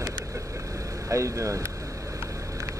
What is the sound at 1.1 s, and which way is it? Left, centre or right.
Speech, right.